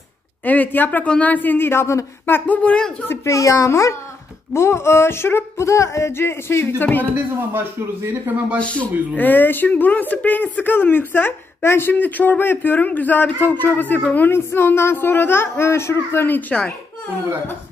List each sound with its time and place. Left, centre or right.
0.5 s speech: left
2.4 s speech: left
3.3 s a child's voice: left
7.8 s speech: right
8.5 s speech: left